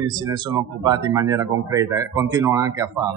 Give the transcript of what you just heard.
Se ne sono occupati in maniera concreta e continuano anche a farlo.